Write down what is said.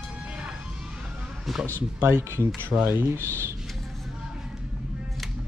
We've got some baking trays.